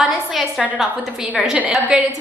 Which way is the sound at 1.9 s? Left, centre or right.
Centre.